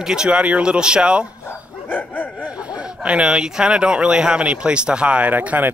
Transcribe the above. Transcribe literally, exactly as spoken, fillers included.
Get you out of your little shell. I know, you kind of don't really have any place to hide. I kind of